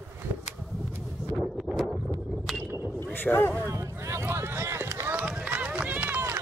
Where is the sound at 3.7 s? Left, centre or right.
Right.